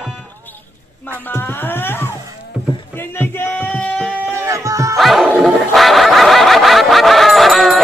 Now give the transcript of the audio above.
மாமா என்னங்க?